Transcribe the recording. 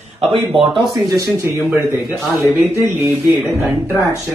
അപ്പൊ ഈ Botox injection ചെയ്യുമ്പോഴത്തേക്ക് ആ ലെവേറ്റർ ലേബിയയുടെ കൺട്രാക്ഷൻ